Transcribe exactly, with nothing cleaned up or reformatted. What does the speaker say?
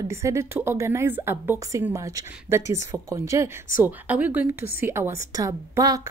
Decided to organize a boxing match that is for Conje. So are we going to see our star back?